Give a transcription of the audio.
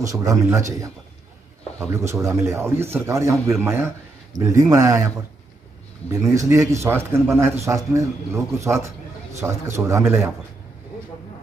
को सुविधा मिलना चाहिए, यहाँ पर पब्लिक को सुविधा मिले। और ये सरकार यहाँ नया बिल्डिंग बनाया है, यहाँ पर बिल्डिंग इसलिए कि स्वास्थ्य केंद्र बना है तो स्वास्थ्य में लोगों को स्वास्थ्य का सुविधा मिले यहाँ पर।